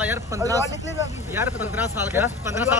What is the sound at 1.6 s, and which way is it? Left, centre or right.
Speech, centre.